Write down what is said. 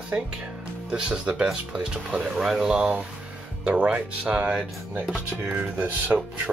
I think this is the best place to put it, right along the right side next to the soap tray.